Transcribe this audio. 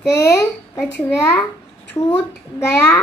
से कछुआ छूट गया।